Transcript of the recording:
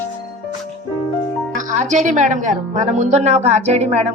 RJD madam గారు, మన ముందున్న ఒక ఆర్జేడి మేడం.